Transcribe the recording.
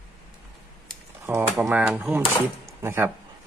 พอประมาณหุ้มชิปนะครับ